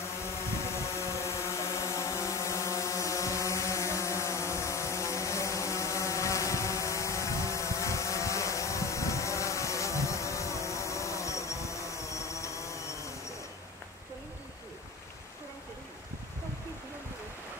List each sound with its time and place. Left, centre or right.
0.2 s vehicle: left